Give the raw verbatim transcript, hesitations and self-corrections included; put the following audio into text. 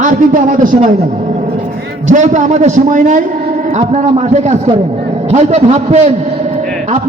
আর কিন্তু আমাদের সময় নাই। যেহেতু আমাদের সময় নাই, আপনারা মাঠে কাজ করেন। হয়তো ভাববেন।